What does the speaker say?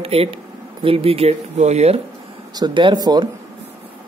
8 will be get go here. So therefore